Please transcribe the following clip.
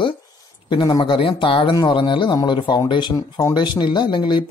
പിന്നെ നമുക്കറിയാം താഴെന്ന് പറഞ്ഞാൽ നമ്മളൊരു ഫൗണ്ടേഷൻ ഇല്ല, അല്ലെങ്കിൽ ഈ